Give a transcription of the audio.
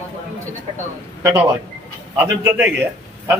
ಕಟಾವಾಗಿ. ಅದ್ರ ಜೊತೆಗೆ.